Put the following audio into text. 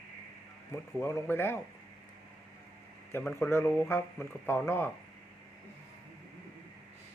มุดหัวลงไปแล้ว แต่มันคนละรูครับ มันกระเป๋านอก